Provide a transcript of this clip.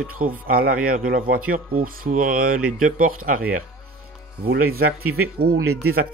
Trouve à l'arrière de la voiture ou sur les deux portes arrière. Vous les activez ou les désactivez.